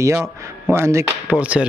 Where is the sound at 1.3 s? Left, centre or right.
Right.